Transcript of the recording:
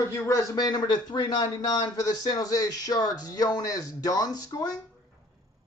Rookie resume number to 399 for the San Jose Sharks, Joonas Donskoi.